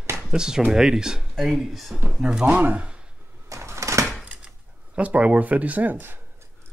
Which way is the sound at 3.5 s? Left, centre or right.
Right.